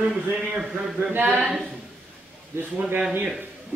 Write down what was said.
Room was in here. None. This one down here.